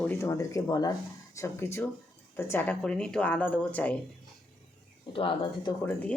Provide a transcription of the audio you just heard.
করি তোমাদেরকে বলার সব কিছু। তো চাটা করে নিই, একটু আদা দেবো চায়ে, একটু আদা থেতো করে দিয়ে।